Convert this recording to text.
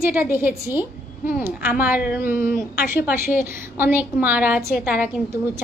যেটা দেখেছি, আমার আশেপাশে অনেক মারা আছে, তারা কিন্তু।